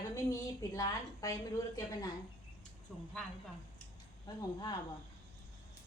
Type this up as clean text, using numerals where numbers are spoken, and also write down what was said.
มันไม่มีปิดร้านไปไม่รู้แล้วแกไปไหน ส่งผ้าหรือเปล่า ไปของผ้าบ่